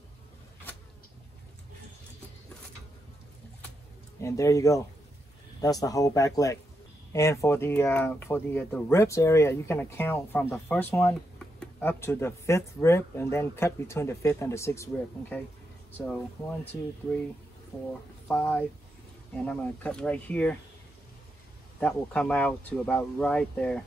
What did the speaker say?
And there you go. That's the whole back leg. And for the ribs area, you can count from the first one up to the fifth rib, and then cut between the fifth and the sixth rib. Okay, so 1, 2, 3, 4, 5, and I'm gonna cut right here. That will come out to about right there.